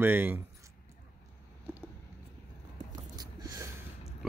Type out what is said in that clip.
Mean,